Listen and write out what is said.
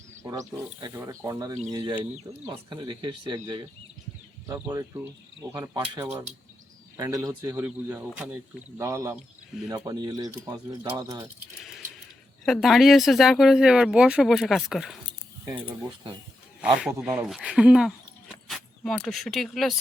ওরা তো একেবারে কর্নারে নিয়ে যায়নি, তো মাঝখানে রেখে এসেছি এক জায়গায়। তারপর একটু ওখানে পাশে আবার প্যান্ডেল হচ্ছে হরিপূজা, ওখানে একটু দাঁড়ালাম। বিনা পানি এলে একটু 5 মিনিট দাঁড়াতে হয়। দাঁড়িয়েছো যা করেছো, এবার বসো, বসে কাজ করো। হ্যাঁ, এবার বসতে হবে, আর কত দাঁড়াবো? না, মটরশুঁটিগুলো।